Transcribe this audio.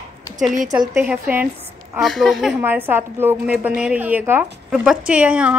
चलिए चलते हैं फ्रेंड्स, आप लोग भी हमारे साथ ब्लॉग में बने रहिएगा। और बच्चे यहाँ।